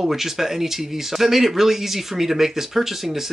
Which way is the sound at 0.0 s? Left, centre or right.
Centre.